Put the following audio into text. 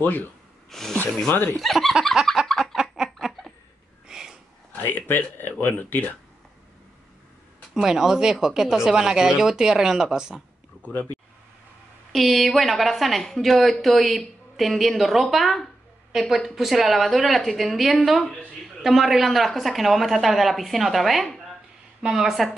Pollo. No sé mi madre. Ahí, espera, bueno, tira. Bueno, os dejo, que estos se van a quedar. Yo estoy arreglando cosas. Procura. Y bueno, corazones, yo estoy tendiendo ropa. Puse la lavadora, la estoy tendiendo. Estamos arreglando las cosas que nos vamos esta tarde a la piscina otra vez. Vamos a pasar.